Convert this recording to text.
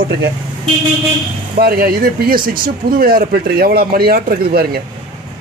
போட்டுருங்க. பாருங்க, இது BS6 புது ஏர் ஃபில்டர் எவ்வளோ மணியாட்டம் இருக்குது பாருங்க.